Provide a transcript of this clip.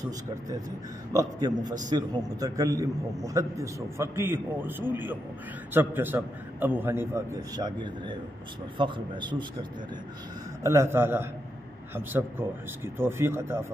महसूस करते थे। वक्त के मुफस्सिर हो, मुतकल्लिम हो, मुहद्दिस हो, फ़कीह हो, उसूली हो, सब के सब अबू हनीफ़ा के शागिर्द रहे, उस पर फ़ख्र महसूस करते रहे। अल्लाह ताला हम सबको इसकी तौफ़ीक़ अता।